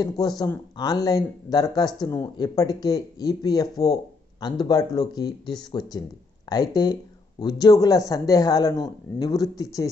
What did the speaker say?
కోసం ఆన్లైన్ దరఖాస్తును ఇప్పటికే ఈపీఎఫ్ఓ అందుబాటులోకి తీసుకొచ్చింది. అయితే ఉద్యోగుల సందేహాలను నివృత్తి.